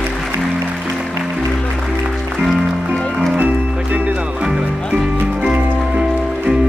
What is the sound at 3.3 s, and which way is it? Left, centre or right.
Music, right.